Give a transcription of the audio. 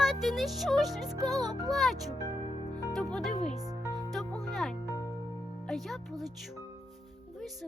Ти не чуєш людського плачу. То подивись, то поглянь, а я полечу високо.